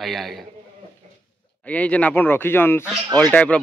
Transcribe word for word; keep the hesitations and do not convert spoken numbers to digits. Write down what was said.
ଆଜ୍ଞା ଆଜ୍ଞା ଆଜ୍ଞା ଏଇ ଯେନ୍ ଆପଣ ରଖିଛନ୍ ଅଲ୍ ଟାଇପ୍ର।